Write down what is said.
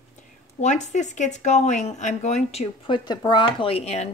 Once this gets going, I'm going to put the broccoli in.